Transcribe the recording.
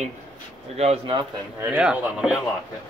There goes nothing. Ready? Yeah. Hold on, let me unlock it.